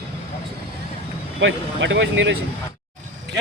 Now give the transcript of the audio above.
పోయి మట్టి పోసి నీళ్ళు వేసి.